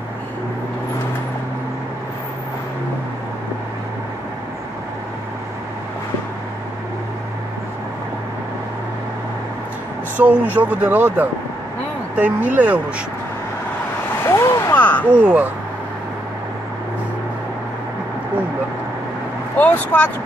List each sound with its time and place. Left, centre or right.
10.2 s speech: right
14.2 s vehicle: left
14.7 s a sound: left
15.2 s speech: right
19.5 s speech: left